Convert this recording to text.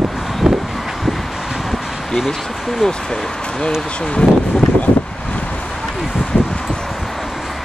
Geh nicht zu früh los, Faye. Ne, das ist schon so gucken, wa?